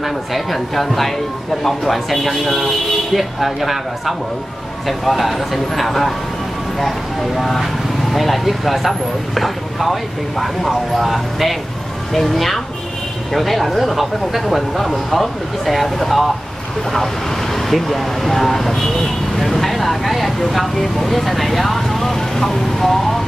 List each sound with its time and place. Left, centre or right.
0.0 s speech: centre
12.1 s speech: centre